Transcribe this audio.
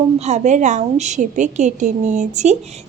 ভাবে রাউন্ড শেপে কেটে নিয়েছি।